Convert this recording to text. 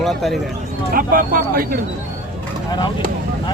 16 तारीख आहे. आप्पा, आप्पा, आप्पा, इकडे. राहू दे.